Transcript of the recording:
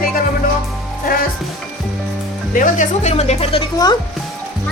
કરવા માંડો. સરસ. દેવલ, તે શું કર્યું? મને દેખાડ તો દીકુ.